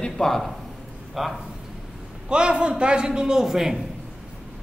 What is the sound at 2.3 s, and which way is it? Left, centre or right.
A woman's voice, centre.